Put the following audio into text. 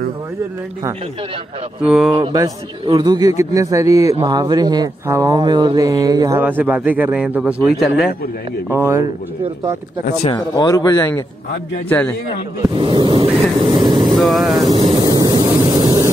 हाँ, तो बस उर्दू के कितने सारी मुहावरे हैं, हवाओं में उड़ रहे हैं या हवा से बातें कर रहे हैं, तो बस वही चल रहा है। और अच्छा, और ऊपर जाएंगे, चलें। तो।